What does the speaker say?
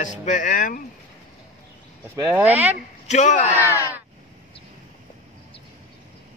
SBM. SBM. Cuan.